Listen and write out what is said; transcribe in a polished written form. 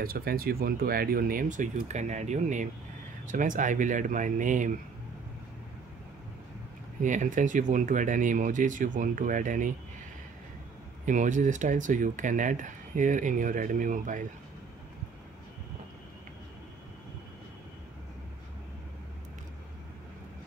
So friends, you want to add your name, so you can add your name. So friends, I will add my name. Yeah, and friends, you want to add any emojis, you want to add any emojis style, so you can add here in your Redmi mobile.